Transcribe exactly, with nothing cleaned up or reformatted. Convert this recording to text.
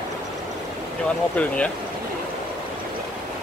Ini mobil nih ya.